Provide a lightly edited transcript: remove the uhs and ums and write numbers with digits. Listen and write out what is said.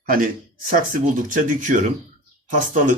Hani saksı buldukça dikiyorum. Hastalık.